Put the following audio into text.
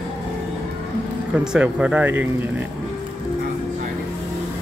คนเสิร์ฟเขาได้เองอยู่เนี่ย